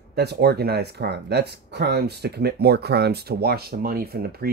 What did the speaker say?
That's organized crime. That's crimes to commit more crimes to wash the money from the